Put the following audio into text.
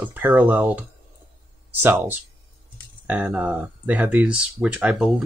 Of paralleled cells. And they have these, which I believe